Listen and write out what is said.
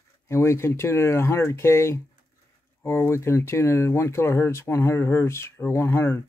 And we can tune it at 100K, or we can tune it at 1 kilohertz, 100 hertz, or 100.